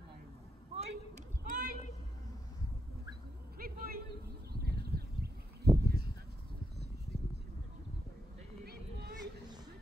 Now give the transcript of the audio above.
Foei, foei. Foei, foei.